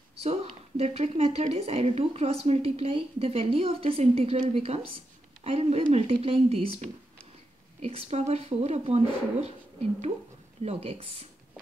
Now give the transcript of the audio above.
So the trick method is I will do cross multiply. The value of this integral becomes, I will be multiplying these two, x power 4 upon 4 into log x.